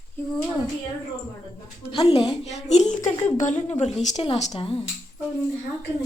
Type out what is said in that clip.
ಇವು ಅಲ್ಲೇ ಇಲ್ಲಿ ತನಕ ಬಲೂನೇ ಬರಲಿ, ಇಷ್ಟೇ ಲಾಸ್ಟಾ? ಹಾಕನ.